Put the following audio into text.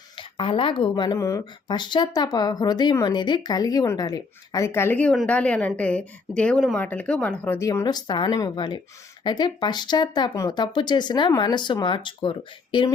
అలాగూ మనము పశ్చాత్తాప హృదయం అనేది కలిగి ఉండాలి. అది కలిగి ఉండాలి అని అంటే దేవుని మాటలకు మన హృదయంలో స్థానం ఇవ్వాలి. అయితే పశ్చాత్తాపము, తప్పు చేసినా మనస్సు మార్చుకోరు.